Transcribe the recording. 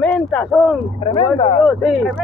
Tremendas son. Tremenda. Yo, sí.